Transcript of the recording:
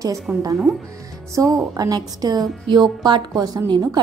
చేసుకుంటాను. So next yoke part కోసం నేను